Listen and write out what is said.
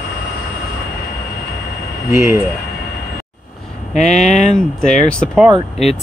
Yeah. And there's the part. It's